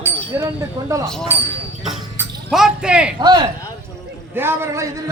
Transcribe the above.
இரண்டு கொண்டலாம். பார்த்தேன். தேவர்களை.